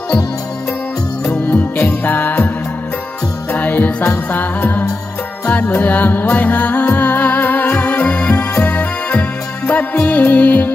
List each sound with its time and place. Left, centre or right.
1.2 s music: centre
3.5 s music: left